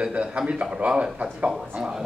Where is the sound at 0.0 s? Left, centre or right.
Right.